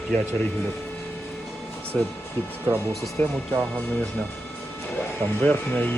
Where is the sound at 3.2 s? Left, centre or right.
Left.